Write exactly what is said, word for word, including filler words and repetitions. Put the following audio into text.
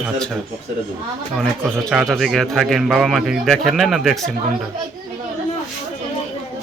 আচ্ছা, অনেক কষ্ট। চাচা থেকে থাকেন, বাবা মাকে দেখেন না, না দেখছেন কোনটা?